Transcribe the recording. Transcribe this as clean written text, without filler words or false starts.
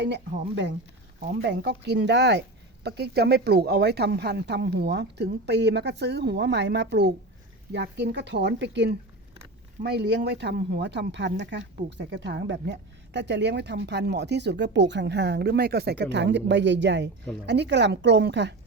เนี่ยหอมแบ่ง หอมแบ่งก็กินได้ป้ากิ๊กจะไม่ปลูกเอาไว้ทำพันธุ์ทำหัว ถึงปีมาก็ซื้อหัวใหม่มาปลูก อยากกินก็ถอนไปกิน ไม่เลี้ยงไว้ทำหัวทำพันธุ์นะคะ ปลูกใส่กระถางแบบเนี้ย ถ้าจะเลี้ยงไว้ทำพันธุ์เหมาะที่สุดก็ปลูกห่างๆหรือไม่ก็ใส่กระถางใบใหญ่ ๆ อันนี้กระหล่ำกลมค่ะ